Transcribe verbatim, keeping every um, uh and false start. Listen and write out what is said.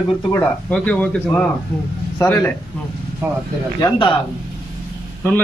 గుర్తు కూడా. Okay okay. ఆ, సరేలే. ఎంత? రెండు.